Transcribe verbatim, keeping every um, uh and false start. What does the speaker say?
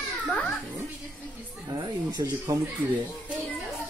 Bak. Ha, yumuşacık pamuk gibi.